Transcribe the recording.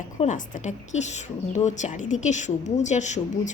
দেখো রাস্তাটা কি সুন্দর, চারিদিকে সবুজ আর সবুজ।